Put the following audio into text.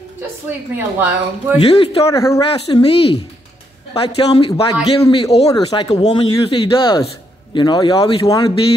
Just leave me alone. You started harassing me by giving me orders like a woman usually does. You know, you always want to be.